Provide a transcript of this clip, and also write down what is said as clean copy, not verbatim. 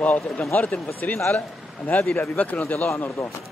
وجمهرة المفسرين على أن هذه لأبي بكر رضي الله عنه وأرضاه.